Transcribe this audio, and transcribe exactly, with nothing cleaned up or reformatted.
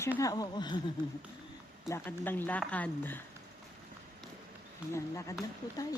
Siya na, oo. Lakad ng lakad. Ayan, lakad lang po tayo.